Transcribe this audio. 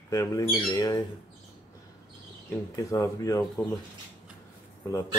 Family में नए आए हैं, इनके साथ भी आपको मैं मिलाता।